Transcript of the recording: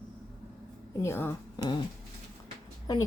Kani oh. Kani.